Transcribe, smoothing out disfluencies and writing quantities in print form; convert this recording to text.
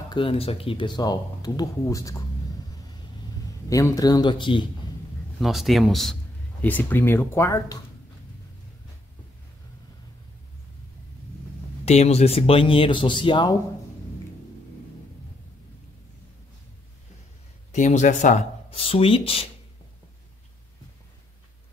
Bacana isso aqui, pessoal, tudo rústico. Entrando aqui, nós temos esse primeiro quarto. Temos esse banheiro social. Temos essa suíte.